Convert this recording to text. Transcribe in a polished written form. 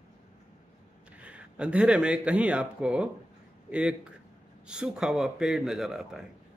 अंधेरे में कहीं आपको एक सूखा हुआ पेड़ नजर आता है।